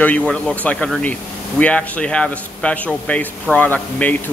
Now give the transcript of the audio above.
Show you what it looks like underneath. We actually have a special base product made to